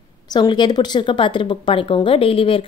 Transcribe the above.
So உங்களுக்கு எது பிடிச்சிருக்கோ பார்த்துட்டு புக் பண்ணிக்கோங்க. டெய்லி வேர்.